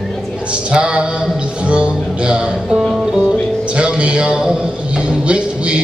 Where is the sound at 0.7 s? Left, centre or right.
Centre.